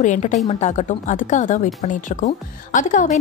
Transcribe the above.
ஒரு என்டர்டைன்மெண்ட் ஆகட்டும், அதுக்காக தான் வெயிட் பண்ணிட்டு இருக்கோம். அதுக்காகவே.